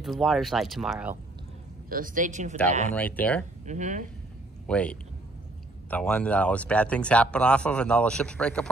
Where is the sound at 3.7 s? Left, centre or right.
Right.